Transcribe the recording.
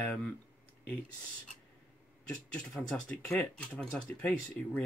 It's just a fantastic kit, just a fantastic piece. It